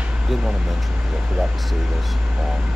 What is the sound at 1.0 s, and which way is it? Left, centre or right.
Air conditioning, centre.